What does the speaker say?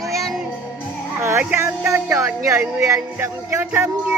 Ở sao cho trọn lời nguyền đậm cho thấm.